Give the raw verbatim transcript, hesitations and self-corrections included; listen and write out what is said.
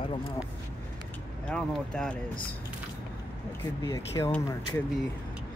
I don't know. I don't know what that is. It could be a kiln or it could be.